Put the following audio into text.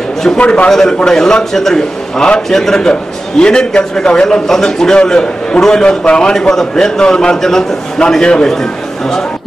ಚಿಕ್ಕೋಡಿ ಭಾಗದಲ್ಲಿ ಕೂಡ ಎಲ್ಲ ಕ್ಷೇತ್ರಕ್ಕೆ ಆ ಕ್ಷೇತ್ರಕ್ಕೆ ಏನೇನು ಕೆಲಸ ಬೇಕು ಅವೆಲ್ಲ ತಂದು ಕೊಡುವಲ್ಲಿ ಒಂದು ಪ್ರಾಮಾಣಿಕವಾದ ಪ್ರಯತ್ನವನ್ನು ಮಾಡ್ತೇನೆ ಅಂತ ನಾನು ಹೇಳ ಬಯಸ್ತೇನೆ. ನಮಸ್ಕಾರ.